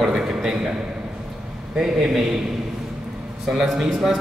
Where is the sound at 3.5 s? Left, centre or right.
Centre.